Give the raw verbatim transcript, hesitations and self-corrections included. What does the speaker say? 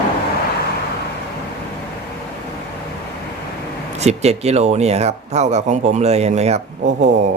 สิบเจ็ดกิโลเนี่ยครับ เท่ากับของผมเลยเห็นไหมครับ โอ้โห